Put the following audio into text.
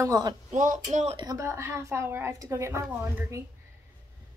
Well, no, about a half hour. I have to go get my laundry.